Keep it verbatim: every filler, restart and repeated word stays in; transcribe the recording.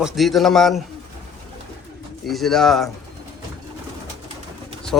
Tapos dito naman, easy lang. So,